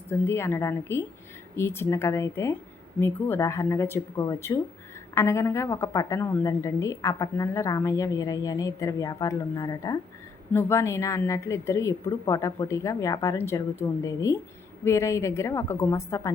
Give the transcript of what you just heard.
వస్తుంది అనడానికి ఈ చిన్న కథ అయితే మీకు ఉదాహరణగా చెప్పుకోవచ్చు. అనగనగా ఒక పట్టణం ఉందంటండి. ఆ పట్టణంలో రామయ్య, వీరయ్య అనే ఇద్దరు వ్యాపారులు ఉన్నారట. నువ్వా నేనా అన్నట్లు ఇద్దరు ఎప్పుడూ పోటాపోటీగా వ్యాపారం జరుగుతూ ఉండేది. వీరయ్య దగ్గర ఒక గుమస్తా.